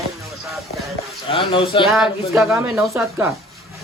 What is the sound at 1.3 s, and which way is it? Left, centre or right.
Speech, centre.